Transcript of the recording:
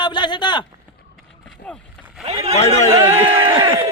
അഭിലാഷേട്ടാ. Wide, wide, wide.